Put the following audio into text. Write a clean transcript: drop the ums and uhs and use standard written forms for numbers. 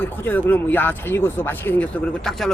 커져요. 그러면 야, 잘 익었어, 맛있게 생겼어. 그리고 딱 잘라.